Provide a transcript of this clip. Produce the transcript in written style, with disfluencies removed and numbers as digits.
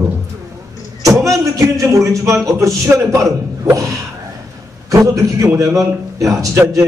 저만 느끼는지 모르겠지만 어떤 시간의 빠름. 와. 그래서 느낀 게 뭐냐면, 야, 진짜 이제.